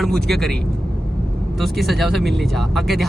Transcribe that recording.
बूझ के करी तो उसकी सजा उसे मिलनी चाहिए। आगे।